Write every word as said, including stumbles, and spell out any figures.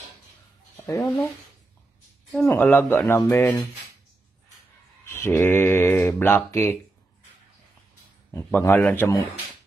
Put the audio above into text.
Ayan o. Yan ang alaga namin. Si Blackie. Ang pangalan sa mong.